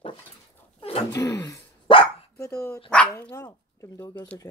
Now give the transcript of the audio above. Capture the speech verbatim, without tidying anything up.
뜨뜻하게 해서 좀 녹여서 줘요.